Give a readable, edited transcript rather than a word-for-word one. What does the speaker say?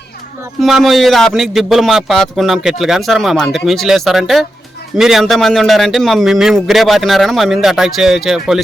మేము ఇది ఆపనికి దిబ్బలు మా పాతుకున్నాం కెట్లు కానీ సార్, మేము అంతకు మించి లేదు సార్. అంటే మీరు ఎంతమంది ఉండారంటే మీ ముగ్గురే పాతినారని మా మీద అటాక్ పోలీస్.